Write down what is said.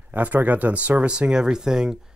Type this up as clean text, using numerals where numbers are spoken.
After I got done servicing everything,